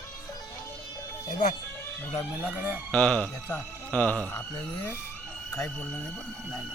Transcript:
हे बा, बुडा मेला कडे. हा हा याचा हा हा आपल्याला काही बोलणं नाही, पण नाही.